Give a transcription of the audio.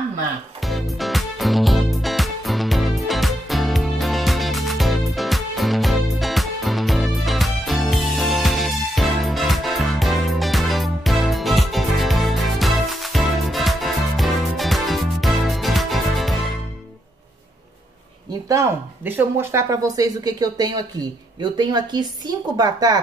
Então, deixa eu mostrar pra vocês o que que eu tenho aqui. Eu tenho aqui 5 batatas.